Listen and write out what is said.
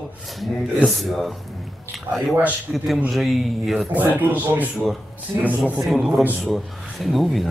Muita velocidade. Eu acho que temos aí um futuro promissor. Sim, temos um futuro promissor. Sem dúvida.